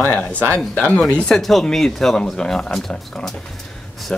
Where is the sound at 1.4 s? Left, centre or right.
Centre.